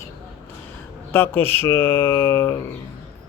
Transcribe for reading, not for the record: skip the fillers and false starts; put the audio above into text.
Також.